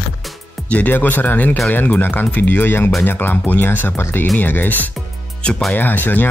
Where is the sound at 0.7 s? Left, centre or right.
Left.